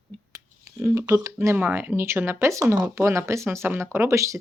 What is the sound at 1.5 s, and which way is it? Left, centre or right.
Speech, right.